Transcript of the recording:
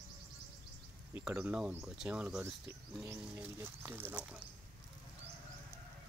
ఇక్కడ ఉన్నావు అనుకో, చీమలు కరుస్తాయి. నేను నీకు చెప్తే వినవు.